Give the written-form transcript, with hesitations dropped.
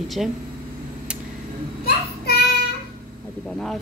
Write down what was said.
Yiyeceğim. Hadi bana.